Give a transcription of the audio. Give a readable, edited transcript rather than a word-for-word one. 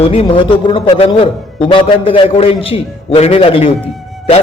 दोन्ही महत्त्वपूर्ण पदांवर उमाकांत गायकवाड यांची वर्णी लागली होती. त्या.